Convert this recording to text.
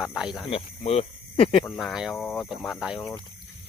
ដៃឡើង នេះមើល បណ្ណាយអូយប្រមាថដៃបងប្អូន។